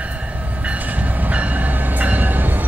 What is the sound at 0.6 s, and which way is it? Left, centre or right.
Train, right.